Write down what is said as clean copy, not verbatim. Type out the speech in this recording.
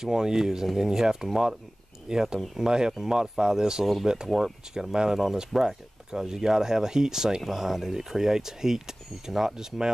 You want to use, and then you may have to modify this a little bit to work, but you got to mount it on this bracket because you got to have a heat sink behind it. It creates heat. You cannot just mount.